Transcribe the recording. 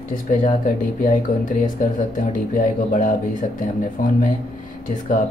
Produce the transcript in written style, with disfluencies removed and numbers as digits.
जिस पे जाकर DPI को इंक्रीज़ कर सकते हैं और DPI को बढ़ा भी सकते हैं अपने फ़ोन में, जिसका।